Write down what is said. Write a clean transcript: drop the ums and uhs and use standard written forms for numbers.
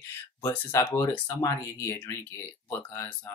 But since I brought it, somebody in here drink it because